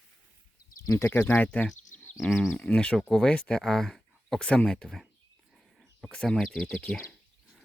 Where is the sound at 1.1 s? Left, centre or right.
Left.